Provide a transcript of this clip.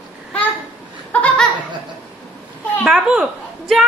बाबू जा।